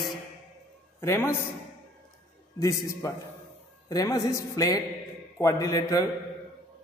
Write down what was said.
Ramus, this is part. Ramus is flat quadrilateral.